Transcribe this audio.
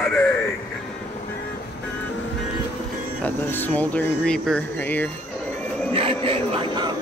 Got the Smoldering Reaper right here.